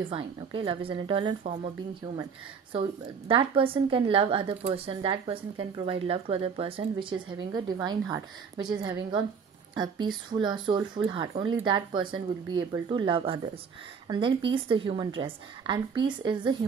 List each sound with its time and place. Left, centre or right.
0.1 s a woman's voice: right
2.7 s a woman's voice: right